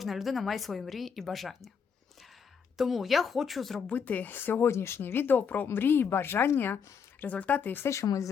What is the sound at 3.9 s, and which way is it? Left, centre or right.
Speech, left.